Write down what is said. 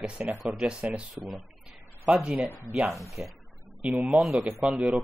Che se ne accorgesse nessuno. Pagine bianche, in un mondo che quando ero